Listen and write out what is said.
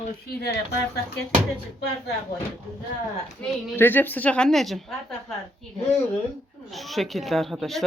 O şeylere bardak getirdik, bardağa koyduk. Ya, Recep sıcak anneciğim. Bardaklar şeyler. Şu şekilde arkadaşlar.